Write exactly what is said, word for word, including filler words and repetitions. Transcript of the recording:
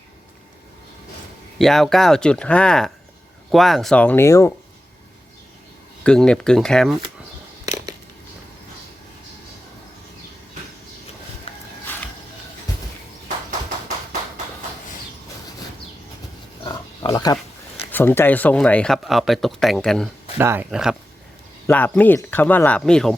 ยาว เก้าจุดห้า กว้าง สอง นิ้ว กึ่งเหน็บกึ่งแคม เอาละครับ สนใจทรงไหนครับ เอาไปตกแต่งกันได้นะครับ หลาบมีดคำว่าหลาบมีดของ